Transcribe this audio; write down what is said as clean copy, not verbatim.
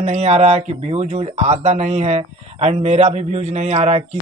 नहीं आ रहा है कि व्यूज आता नहीं है एंड मेरा भी व्यूज नहीं आ रहा है।